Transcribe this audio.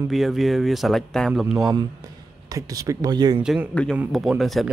វា select តាមលំនាំ text to speech របស់យើងអញ្ចឹងដូចខ្ញុំបងប្អូនដឹងស្រាប់។